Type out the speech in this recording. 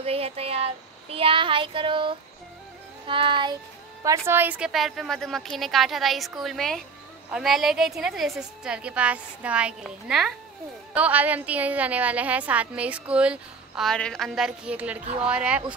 गई है तैयार। पिया हाय करो, हाय। परसों इसके पैर पे मधुमक्खी ने काटा था स्कूल में, और मैं ले गई थी ना तुझे सिस्टर के पास दवाई के लिए ना। तो अभी हम तीनों ही जाने वाले हैं साथ में स्कूल, और अंदर की एक लड़की और है। उस।